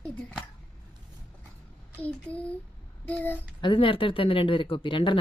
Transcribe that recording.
ഇത്. അത് നേരത്തെ എടുത്ത് തന്നെ രണ്ടുപേരെ കോപ്പി രണ്ടെണ്ണം.